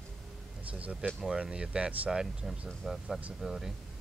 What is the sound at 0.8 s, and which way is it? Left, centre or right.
Speech, right.